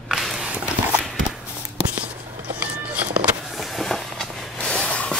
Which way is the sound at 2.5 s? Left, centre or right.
Right.